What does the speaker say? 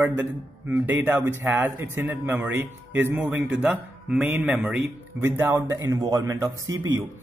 The data which has its in its memory is moving to the main memory without the involvement of CPU.